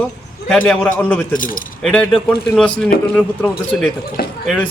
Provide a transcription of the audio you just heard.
হ্যাঁ, নিয়ে আমরা অন্য বৃত্তে দিব। এটা এটা কন্টিনিউয়াসলি নিউটনের সূত্র মধ্যে চলেই থাকবো। এটা।